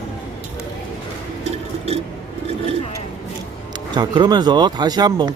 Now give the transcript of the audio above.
자, 그러면서 다시 한번.